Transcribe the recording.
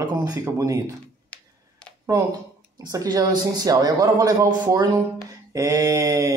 Olha como fica bonito. Pronto. Isso aqui já é o essencial. E agora eu vou levar ao forno.